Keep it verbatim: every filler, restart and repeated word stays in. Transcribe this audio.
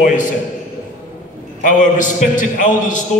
He said. Our respected elders thought.